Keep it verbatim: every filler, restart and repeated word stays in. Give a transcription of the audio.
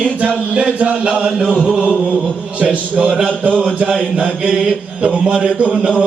জাল্লে জালালুহু, শেষ করা তো যায় না গে তোমার গুণ।